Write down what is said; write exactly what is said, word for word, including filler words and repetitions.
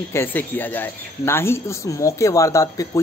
कैसे किया जाए, ना ही उस मौके वारदात पे कोई।